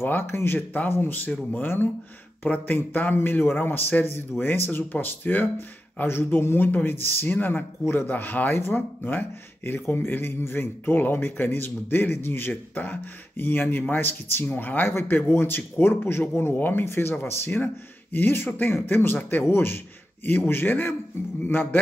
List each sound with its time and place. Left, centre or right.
0.0 s speech: left
6.0 s speech: left